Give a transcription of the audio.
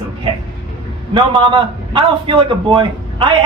Okay. No, Mama, I don't feel like a boy. I